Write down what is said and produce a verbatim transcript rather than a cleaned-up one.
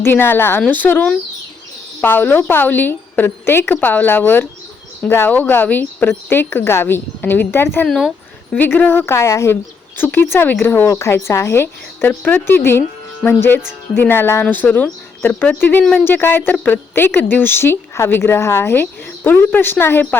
दिनाला अनुसरून, पावलोपावली, प्रत्येक पावलावर, गावोगावी, प्रत्येक गावी. आणि विद्यार्थ्यांनो, विग्रह काय आहे? चुकीचा विग्रह ओळखायचा आहे. तर प्रतिदिन म्हणजेच दिनाला अनुसरून. तर प्रतिदिन म्हणजे काय? तर प्रत्येक दिवशी हा विग्रह आहे. पुढील प्रश्न आहे.